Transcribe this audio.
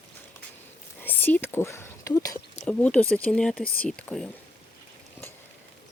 Сітку тут буду затіняти сіткою.